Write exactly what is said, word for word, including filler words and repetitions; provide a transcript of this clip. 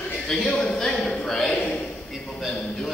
It's a human thing to pray. People have been doing